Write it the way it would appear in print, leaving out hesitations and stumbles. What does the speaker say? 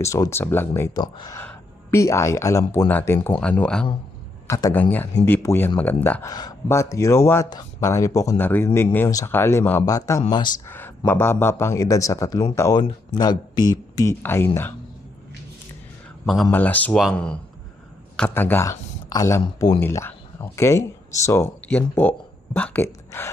Episode sa vlog na ito. PI, alam po natin kung ano ang katagang yan. Hindi po yan maganda. But you know what? Marami po akong narinig ngayon sa kalye, mga bata, mas mababa pa ang edad sa 3 taon, nag-PPI na. Mga malaswang kataga, alam po nila. Okay? So, yan po. Bakit?